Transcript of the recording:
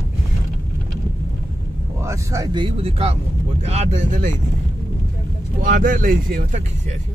ꯑꯣ, ꯁ꯭ꯋꯥꯏꯗꯒꯤꯕꯨꯗꯤ ꯀꯥꯞꯃꯨ ꯄꯣꯠꯇꯤ ꯑꯥꯗ ꯂꯩꯔꯤ꯫ ꯑꯥꯗ ꯂꯩꯔꯤꯁꯦ ꯃꯊꯛꯀꯤꯁꯦ꯫